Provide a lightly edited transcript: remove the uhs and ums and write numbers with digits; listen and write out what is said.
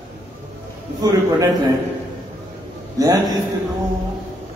Il faut reconnaître, hein, les gens disent que non.